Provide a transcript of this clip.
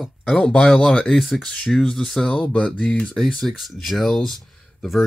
I don't buy a lot of Asics shoes to sell, but these Asics Gels, the